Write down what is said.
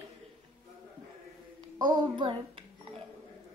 Over.